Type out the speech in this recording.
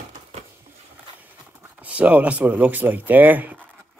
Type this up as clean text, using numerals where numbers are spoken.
So that's what it looks like there.